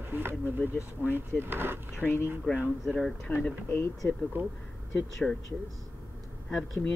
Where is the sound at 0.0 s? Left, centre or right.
Right.